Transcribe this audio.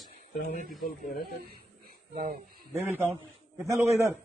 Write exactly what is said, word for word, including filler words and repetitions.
Sir, how many people arrested? They will count. कितने लोग हैं इधर?